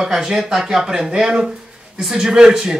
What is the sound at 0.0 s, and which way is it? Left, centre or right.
Speech, centre.